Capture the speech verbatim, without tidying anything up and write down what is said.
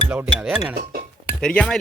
இல்லை ஒட்டினது என்ன தெரியாம.